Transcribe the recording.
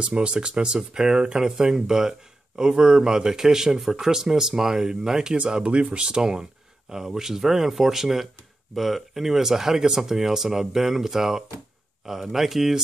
Most expensive pair kind of thing, but over my vacation for Christmas, my Nikes, I believe, were stolen, which is very unfortunate. But anyways, I had to get something else, and I've been without Nikes.